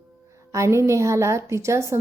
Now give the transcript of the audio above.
आणि नेहाला तिच्या.